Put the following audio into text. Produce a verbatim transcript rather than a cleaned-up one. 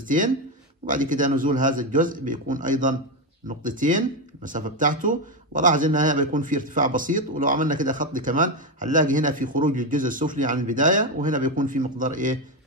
نقطتين، وبعد كده نزول هذا الجزء بيكون أيضا نقطتين المسافة بتاعته. ولاحظ ان هنا بيكون في ارتفاع بسيط، ولو عملنا كده خط كمان هنلاقي هنا في خروج للجزء السفلي عن البداية، وهنا بيكون في مقدار إيه؟